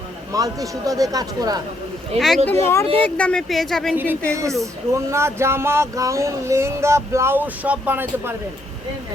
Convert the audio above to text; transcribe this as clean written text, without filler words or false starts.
মালতি সুতা দিয়ে কাজ করা। একদম অর্ধেক দামে পেয়ে যাবেন কিন্তু এগুলো। রন্না, জামা, গাউন, লেহেঙ্গা, ব্লাউজ সব বানাইতে পারবেন।